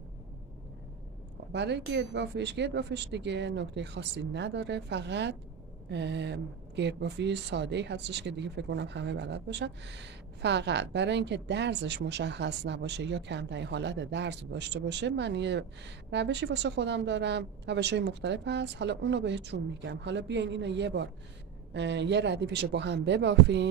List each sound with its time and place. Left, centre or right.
1.5 s a woman's voice: right